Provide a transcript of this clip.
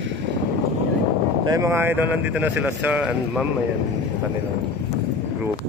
So mga idol, nandito na sila sir and ma'am. Ayan yung kanilang group.